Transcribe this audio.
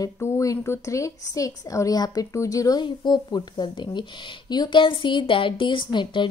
2 into 3 6 और यहाँ पे 2 0 वो पुट कर देंगे। You can see that this method.